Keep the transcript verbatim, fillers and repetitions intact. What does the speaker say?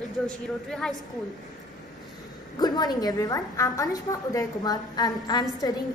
Joshi Rotary High School. Good morning everyone. I'm Anushma Uday Kumar and I'm studying.